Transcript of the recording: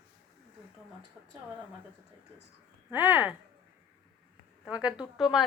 দুটো মাছ খাচ্ছে, আবার আমার কাছে চাইতে এসছে। হ্যাঁ, তোমাকে দুটো মাছ।